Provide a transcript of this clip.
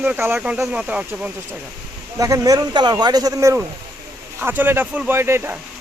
সুন্দর colour contrast, মাত্র 850 টাকা। দেখেন মেরুন কালার, হোয়াইটের সাথে মেরুন, আঁচল এটা, ফুল বডিটা এটা।